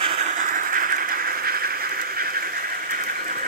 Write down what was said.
(no speech)